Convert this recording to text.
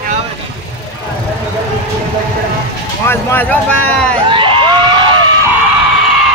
મોજ મોજ હો ભાઈ.